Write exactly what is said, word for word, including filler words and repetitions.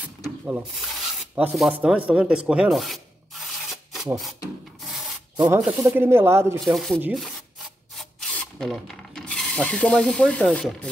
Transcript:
Olha lá. Passo bastante, tá vendo? Tá escorrendo, ó. Ó. Então arranca todo aquele melado de ferro fundido. Olha lá. Aqui que é o mais importante, ó. Tá